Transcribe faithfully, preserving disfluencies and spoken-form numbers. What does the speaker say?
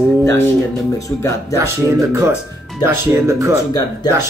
Dashi in the mix. We got Dashi in the cut. Dashi in the cut. We got Dashi.